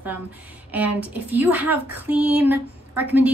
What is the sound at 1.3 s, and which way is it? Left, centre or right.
A woman's voice, centre.